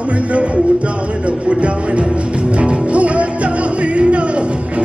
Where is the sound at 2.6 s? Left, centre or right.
Right.